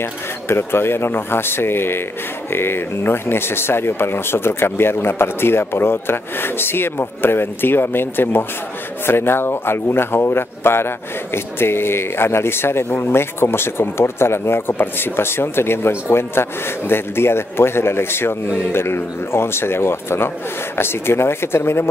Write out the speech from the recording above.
Pero todavía no nos hace, no es necesario para nosotros cambiar una partida por otra. Sí preventivamente hemos frenado algunas obras para analizar en un mes cómo se comporta la nueva coparticipación, teniendo en cuenta del día después de la elección del 11 de agosto, ¿no? Así que una vez que terminemos